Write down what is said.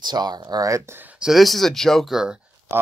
All right. So this is a Joker.